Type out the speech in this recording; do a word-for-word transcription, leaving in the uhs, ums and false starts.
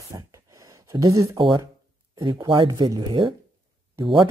So this is our required value here. The water.